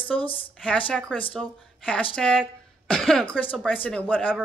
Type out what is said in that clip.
Crystals, hashtag Crystal, hashtag Crystal Breston, and whatever.